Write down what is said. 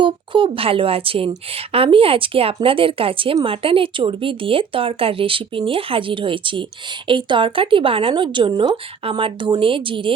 খুব খুব ভালো আছেন। আমি আজকে আপনাদের কাছে মাটনের চর্বি দিয়ে তরকার রেসিপি নিয়ে হাজির হয়েছি। এই তরকাটি বানানোর জন্য আমার ধনে, জিরে।